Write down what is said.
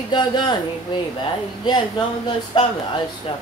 Go down, he me, but he just don't go stop it. I stop.